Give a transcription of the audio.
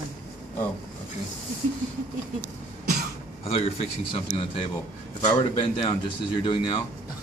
Oh, okay. I thought you were fixing something on the table. If I were to bend down just as you're doing now,